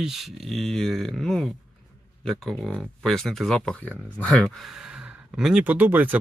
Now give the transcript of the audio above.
І, ну, як пояснити запах, я не знаю. Мені подобається.